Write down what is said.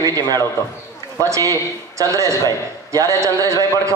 મેળવતો. પછી ચંદ્રેશભાઈ, જ્યારે ચંદ્રેશભાઈ પડખે.